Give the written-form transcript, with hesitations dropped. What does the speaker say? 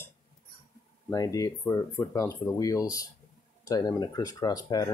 98 foot-pounds for the wheels. Tighten them in a crisscross pattern.